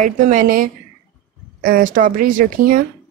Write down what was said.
Side पे मैंने strawberries रखी हैं।